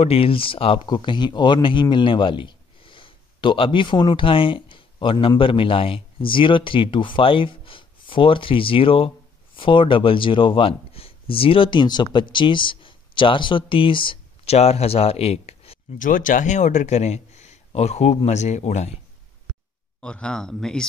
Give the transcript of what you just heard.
Deals आपको कहीं और नहीं मिलने वाली। तो अभी फ़ोन उठाएं और नंबर मिलाएं 03254304001, 0325 430 4001। जो चाहें ऑर्डर करें और खूब मज़े उड़ाएं। और हाँ, मैं इस।